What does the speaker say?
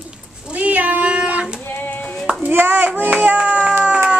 Leah! Yay, Leah!